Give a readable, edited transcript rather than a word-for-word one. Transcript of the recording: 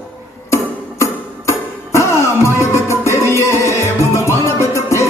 ಮಾಯದ ಕತ್ತೇರಿಯೇ, ಉನ್ನ ಮಾಯದ ಕತ್ತೇರಿ.